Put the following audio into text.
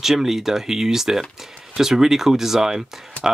gym leader who used it. Just a really cool design.